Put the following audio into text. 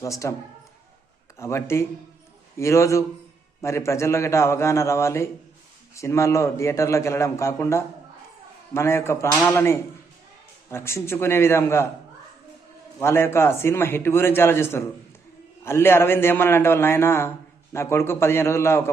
స్పష్టం. కాబట్టి ఈరోజు మరి ప్రజల్లో గిట్ట అవగాహన రావాలి. సినిమాల్లో థియేటర్లోకి వెళ్ళడం కాకుండా మన యొక్క ప్రాణాలని రక్షించుకునే విధంగా వాళ్ళ యొక్క సినిమా హిట్ గురించి ఆలోచిస్తారు. అల్లు అరవింద్ ఏమన్నాడంటే వాళ్ళ నాయన, నా కొడుకు 15 రోజుల్లో ఒక